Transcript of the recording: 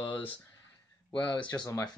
Well, it's just on my